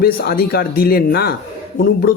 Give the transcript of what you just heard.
প্রবেশাধিকার দিলেন না। অনুব্রত।